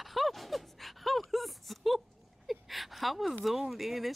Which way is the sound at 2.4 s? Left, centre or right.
Centre.